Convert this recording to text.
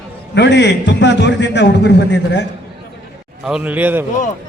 ನೋಡಿ, ತುಂಬಾ ದೂರದಿಂದ ಹುಡುಗರು ಬಂದಿದ್ದಾರೆ. ಅವ್ರನ್ನ ಹಿಡಿಯೋದೇ ಬೇಡ.